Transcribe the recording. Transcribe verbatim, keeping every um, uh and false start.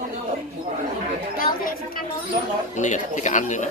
Đâu, Ni cả thích cả ăn nữa.